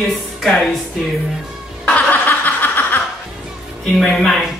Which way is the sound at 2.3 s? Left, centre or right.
Left.